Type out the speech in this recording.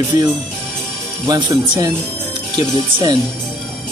Review, 1 from 10, give it a 10.